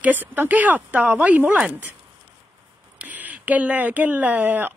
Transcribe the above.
Ta on kehata vaimolend, kelle